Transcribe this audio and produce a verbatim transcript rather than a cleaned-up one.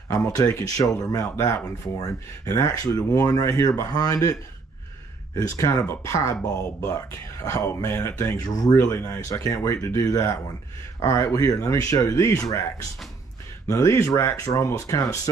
I'm gonna take and shoulder mount that one for him. And actually the one right here behind it is kind of a piebald buck. Oh man, that thing's really nice. I can't wait to do that one. All right, well here, let me show you these racks. Now these racks are almost kind of